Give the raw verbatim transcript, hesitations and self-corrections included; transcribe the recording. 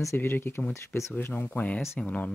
Esse vídeo aqui que muitas pessoas não conhecem o nome.